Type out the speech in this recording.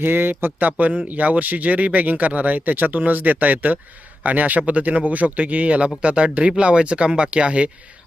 हे फक्त आपण यावर्षी जे रिबॅगिंग करणार आहे त्याच्यातूनच देता येतं. आणि अशा पद्धतीनं बघू शकतो की याला फक्त आता ड्रीप लावायचं काम बाकी आहे.